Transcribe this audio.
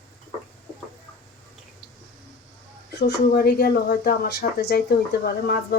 শ্বশুরবাড়ি গেল হয়তো আমার সাথে যাইতে হইতে পারে মাছ।